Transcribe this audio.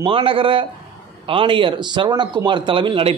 மாநகர ஆணையர் சரவணகுமார் தலைமையில் நடைபெற்றது.